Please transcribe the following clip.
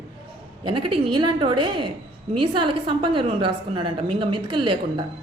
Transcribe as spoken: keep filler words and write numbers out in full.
వెనకటి నీలాంటోడే మీసాలకి సంపంగ నూనె రాసుకున్నాడంట, మింగ మెతుకలు లేకుండా.